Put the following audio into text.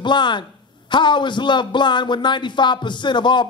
Blind. How is love blind when 95% of all